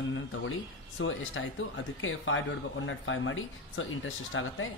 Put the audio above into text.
ತಗೊಳ್ಳಿ. ಸೊ ಎಷ್ಟಾಯಿತು? ಅದಕ್ಕೆ 5 divide by 105 ಮಾಡಿ. ಸೊ ಇಂಟ್ರೆಸ್ಟ್ ಎಷ್ಟಾಗುತ್ತೆ?